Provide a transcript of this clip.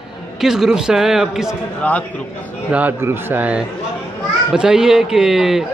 किस ग्रुप से आए हैं आप? किस राहत ग्रुप। राहत ग्रुप से आए हैं। बताइए कि।